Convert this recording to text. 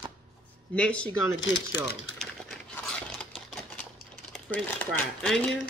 Next, you're going to get your French fried onion.